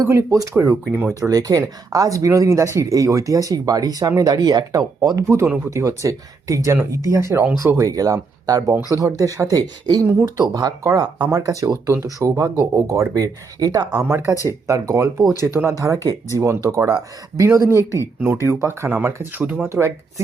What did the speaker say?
ছবিগুলি পোস্ট করে রুক্মিণী মৈত্র লেখেন, আজ বিনোদিনী দাসীর এই ঐতিহাসিক বাড়ির সামনে দাঁড়িয়ে একটা অদ্ভুত অনুভূতি হচ্ছে, ঠিক যেন ইতিহাসের অংশ হয়ে গেলাম। তার বংশধরদের সাথে এই মুহূর্ত ভাগ করা আমার কাছে অত্যন্ত সৌভাগ্য ও গর্বের। এটা আমার কাছে তার গল্প ও চেতনার ধারাকে জীবন্ত করা। বিনোদিনী একটি নটির উপাখ্যান আমার কাছে শুধুমাত্র এক